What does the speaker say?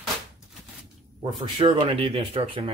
We're for sure going to need the instruction manual.